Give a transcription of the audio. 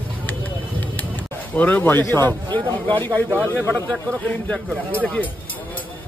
अरे भाई साहब, एकदम गाड़ी गाड़ी दाल, ये बटर चेक करो, क्रीम चेक करो, ये देखिए।